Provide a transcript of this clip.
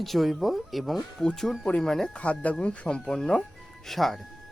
জৈব এবং প্রচুর পরিমাণে খাদ্যাগুণ সম্পন্ন সার।